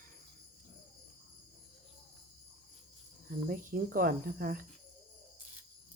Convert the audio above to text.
หั่นใบขิงก่อนนะคะ